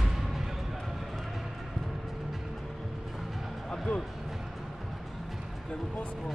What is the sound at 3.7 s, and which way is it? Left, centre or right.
Music, left.